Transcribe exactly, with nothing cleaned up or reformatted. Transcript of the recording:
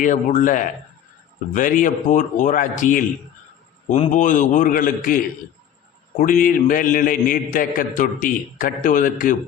உள்ள வெரியப்பூர் ஊராட்சியில் ஒம்பது ஊர்களுக்கு குடிநீர் மேல்நிலை நீர்த்தேக்க தொட்டி கட்டுவதற்கு.